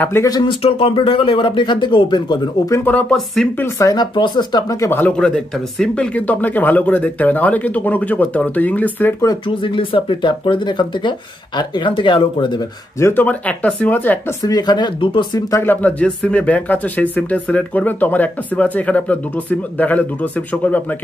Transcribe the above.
Application install complete হয়ে গেল। এবার আপনি এখান থেকে ওপেন করবেন। ওপেন করার পর simple sign up প্রসেসটা আপনাকে ভালো করে দেখতে হবে। সিম্পল কিন্তু আপনাকে ভালো করে দেখতে হবে, নাহলে কিন্তু কোনো কিছু করতে পারবেন। তো ইংলিশ সিলেক্ট করে চুজ ইংলিশে আপনি ট্যাপ করে দিন এখান থেকে, আর এখান থেকে অ্যালো করে দেবেন। যেহেতু আমার একটা সিম আছে, একটা সিম, এখানে দুটো সিম থাকলে আপনার যে সিমে ব্যাংক আছে সেই সিমটা সিলেক্ট করবেন। তো আমার একটা সিম আছে, এখানে আপনার দুটো সিম দেখালে দুটো সিম শো করবে, আপনাকে।